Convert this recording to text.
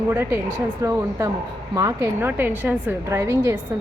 కూడా టెన్షన్స్లో ఉంటాము. మాకు ఎన్నో టెన్షన్స్ డ్రైవింగ్ చేస్తుంటే.